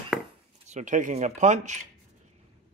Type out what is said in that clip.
So taking a punch,